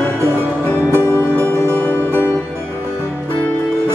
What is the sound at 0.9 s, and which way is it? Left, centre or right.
Music, right.